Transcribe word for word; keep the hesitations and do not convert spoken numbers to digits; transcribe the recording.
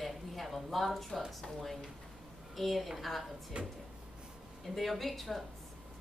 That we have a lot of trucks going in and out of Tifton. And they are big trucks.